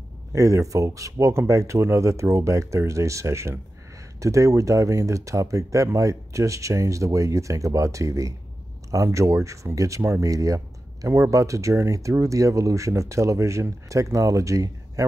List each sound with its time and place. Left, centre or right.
0.3 s speech: right